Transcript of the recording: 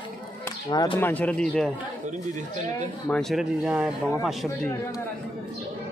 Añára to maincóre di de. Maincóre di de, añí bongo 500 di.